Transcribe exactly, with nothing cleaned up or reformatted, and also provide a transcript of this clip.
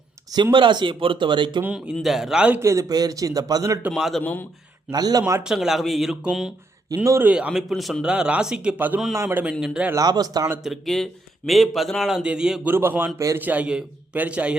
சிம்ம ராசியை பொறுத்த வரைக்கும் இந்த ராகு கேது பெயர்ச்சி இந்த பதினெட்டு மாதமும் நல்ல மாற்றங்களாகவே இருக்கும். இன்னொரு அமைப்புன்னு சொன்னால் ராசிக்கு பதினொன்றாம் இடம் என்கின்ற லாபஸ்தானத்திற்கு மே பதினாலாம் தேதியே குரு பகவான் பெயர்ச்சி ஆகி பெயர்ச்சி ஆகிறார்.